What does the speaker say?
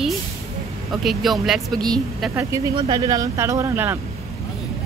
Okay, jom let's pergi. Dekat kita tengok tak ada dalam, tak ada orang dalam.